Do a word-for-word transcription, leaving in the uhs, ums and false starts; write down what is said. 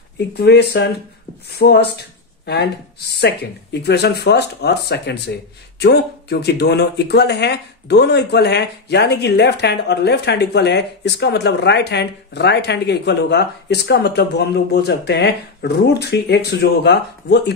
Equation first and second, equation first और second से। क्यों? क्योंकि दोनों इक्वल हैं, दोनों इक्वल हैं, यानी कि लेफ्ट हैंड और left hand equal है, इसका मतलब right hand right hand के इक्वल होगा। इसका मतलब हम लोग बोल सकते हैं root three x जो होगा वो।